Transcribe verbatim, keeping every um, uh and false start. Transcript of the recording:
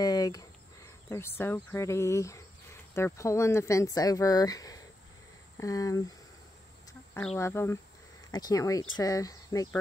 Big. They're so pretty. They're pulling the fence over. Um, I love them. I can't wait to make